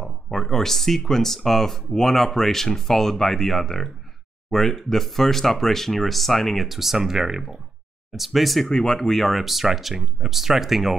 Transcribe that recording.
Or sequence of one operation followed by the other, where the first operation you're assigning it to some variable. It's basically what we are abstracting.